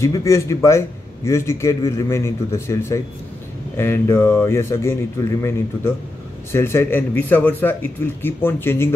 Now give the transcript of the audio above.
GBPUSD buy, USDCAD will remain into the sell side, and yes, again it will remain into the sell side, and vice versa, it will keep on changing.